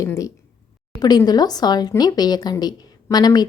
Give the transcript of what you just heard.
ఇప్పుడు ఇందులో సాల్ట్ని వేయకండి. మనం ఈ